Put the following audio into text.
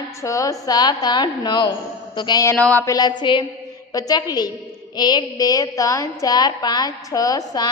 6, 7, 8, 9. તો કે અહીંયા 9 આપેલા છે. ચકલી 1, 2, 3, 4, 5, 6, 7.